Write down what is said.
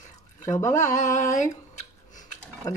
So, bye-bye!